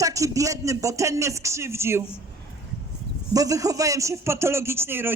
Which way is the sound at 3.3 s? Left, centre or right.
Centre.